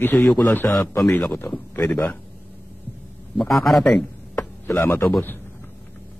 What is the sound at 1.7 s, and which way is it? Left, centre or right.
Speech, left.